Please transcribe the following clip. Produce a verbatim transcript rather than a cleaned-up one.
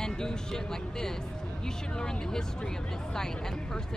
And do shit like this, you should learn the history of this site and the person.